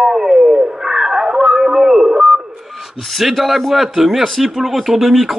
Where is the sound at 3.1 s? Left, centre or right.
Centre.